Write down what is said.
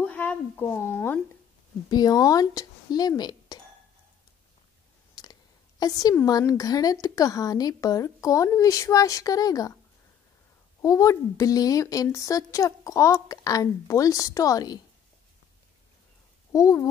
Have gone beyond limit. ऐसी मनगढ़ंत कहानी पर कौन विश्वास करेगा? Who would believe in such a cock and bull story? Who